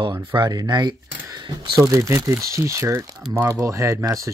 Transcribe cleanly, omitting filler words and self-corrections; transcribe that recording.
On Friday night. Sold a vintage t-shirt, Marblehead, Massachusetts.